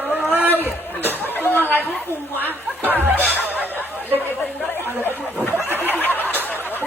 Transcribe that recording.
ย มึงอะไรของกูวะ เล่นไอ้กูอะไรของมึง